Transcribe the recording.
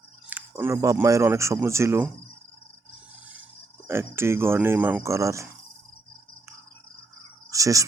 ওনার বাপ মায়ের অনেক স্বপ্ন ছিল একটি ঘর নির্মাণ করার। শেষ।